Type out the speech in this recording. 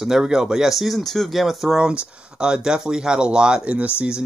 And there we go. But yeah, Season 2 of Game of Thrones definitely had a lot in this season.